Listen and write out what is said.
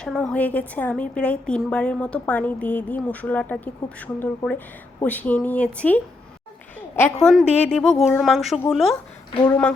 হয়ে গেছে। আমি প্রায় 3 বারের মতো পানি দিয়ে দিয়ে মশলাটাকে খুব সুন্দর করে কষিয়ে নিয়েছি। এখন দিয়ে দিব গরুর মাংসগুলো। গরুর মাংস।